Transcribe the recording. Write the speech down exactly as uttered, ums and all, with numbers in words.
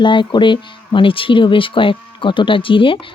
করে মানে ছিল বেশ কয়েক কতটা জিরে।